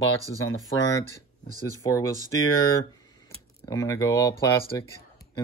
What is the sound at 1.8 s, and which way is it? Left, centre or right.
Speech, centre.